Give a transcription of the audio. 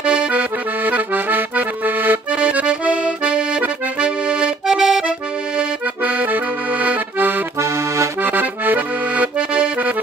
(no speech)